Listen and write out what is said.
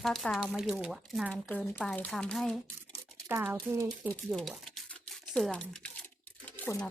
ผ้ากาวมาอยู่นานเกินไปทำให้ กาวที่ติดอยู่ เสื่อม คุณ